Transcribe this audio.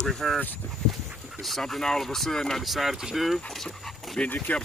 Rehearsed. It's something all of a sudden I decided to do. Benji kept.